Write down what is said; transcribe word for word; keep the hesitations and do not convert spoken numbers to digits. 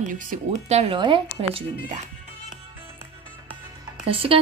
육십오 달러에 거래 중입니다. 자, 시간.